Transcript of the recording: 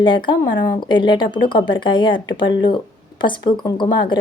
వెళ్ళాక మనం వెళ్ళేటప్పుడు కొబ్బరికాయ, అరటిపళ్ళు, పసుపు, కుంకుమ, అగరత్తులు.